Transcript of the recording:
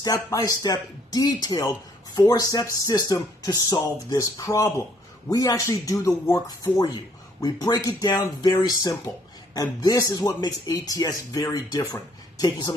Step-by-step, detailed 4-step system to solve this problem. We actually do the work for you. We break it down very simple. And this is what makes ATS very different. Taking something